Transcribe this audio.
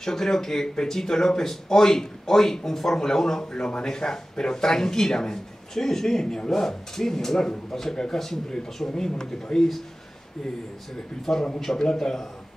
Yo creo que Pechito López hoy un Fórmula 1 lo maneja, pero tranquilamente. Sí, ni hablar, sí, ni hablar. Lo que pasa es que acá siempre pasó lo mismo en este país, se despilfarra mucha plata.